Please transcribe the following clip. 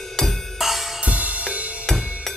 (no speech)